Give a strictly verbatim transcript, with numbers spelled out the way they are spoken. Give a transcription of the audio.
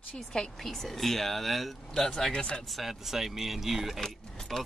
Cheesecake pieces. Yeah, that, that's. I guess that's sad to say. Me and you ate both.